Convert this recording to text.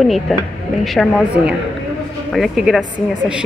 Bonita, bem charmosinha. Olha que gracinha essa.